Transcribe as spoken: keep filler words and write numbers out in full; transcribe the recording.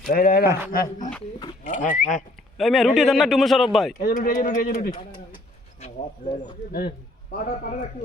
এই মেয়ে রুটি দেন না একটু মোশাররফ ভাই। এই যে রুটি, এই যে রুটি, এই যে রুটি।